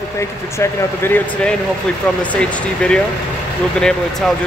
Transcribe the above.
Thank you for checking out the video today, and hopefully from this HD video, you've been able to tell just